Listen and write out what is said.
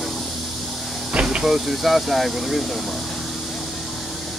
As opposed to the south side where there is no marsh.